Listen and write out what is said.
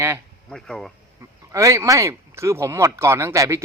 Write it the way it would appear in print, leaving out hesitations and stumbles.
ไง ไม่โต เอ้ยไม่คือผมหมดก่อนตั้งแต่พี่